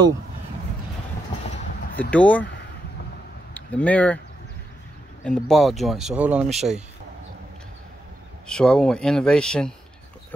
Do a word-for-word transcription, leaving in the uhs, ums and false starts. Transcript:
The door, the mirror, and the ball joint. So hold on, let me show you. So I went with Innovation.